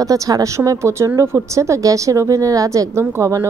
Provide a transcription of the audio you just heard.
পাতা ছাড়ার সময় প্রচণ্ড ফুটছে, তো গ্যাসের ওভেনের আঁচ একদম কমানো।